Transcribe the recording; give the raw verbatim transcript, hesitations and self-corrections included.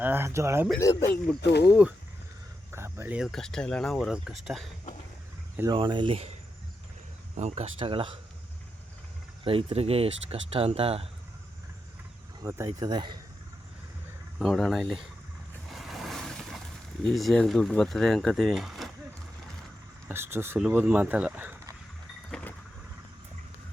ಜೋಳ ಬೆಳೆಯೋದು ಬಿಟ್ಟು ಕ ಬೆಳೆಯೋದು ಕಷ್ಟ ಇಲ್ಲ ಅಣ್ಣ, ಹೊರೋದು ಕಷ್ಟ. ಇಲ್ಲಿ ಹೋಗೋಣ. ಇಲ್ಲಿ ನಮ್ಮ ಕಷ್ಟಗಳ, ರೈತರಿಗೆ ಎಷ್ಟು ಕಷ್ಟ ಅಂತ ಗೊತ್ತಾಯ್ತದೆ. ನೋಡೋಣ ಇಲ್ಲಿ. ಈಸಿಯಾಗಿ ದುಡ್ಡು ಬರ್ತದೆ ಅನ್ಕೋತೀವಿ, ಅಷ್ಟು ಸುಲಭದ ಮಾತಲ್ಲ.